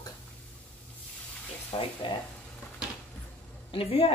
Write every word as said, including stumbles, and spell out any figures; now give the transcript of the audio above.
Just like that. And if you have